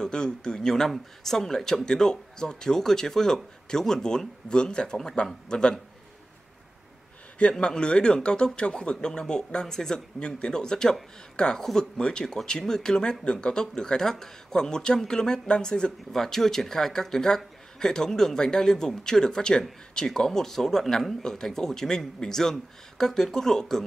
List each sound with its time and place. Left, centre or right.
0.0 s speech: centre
7.5 s speech: left
16.1 s speech: centre